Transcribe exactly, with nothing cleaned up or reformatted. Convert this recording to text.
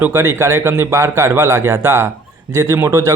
કરી કાર્યક્રમની બહાર કાઢવા લાગ્યા હતા, જેથી મોટો.